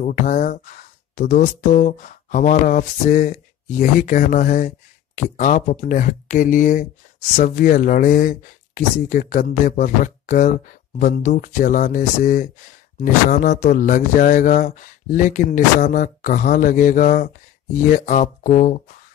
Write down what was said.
उठाया। तो दोस्तों, हमारा आपसे यही कहना है कि आप अपने हक के लिए सव्य लड़ें। किसी के कंधे पर रखकर बंदूक चलाने से निशाना तो लग जाएगा, लेकिन निशाना कहाँ लगेगा ये आपको।